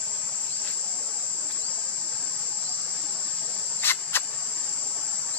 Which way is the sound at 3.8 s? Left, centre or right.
Left.